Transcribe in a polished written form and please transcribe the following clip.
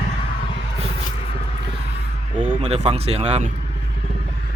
โอ้ไม่ได้ฟังเสียงแล้วครับนี่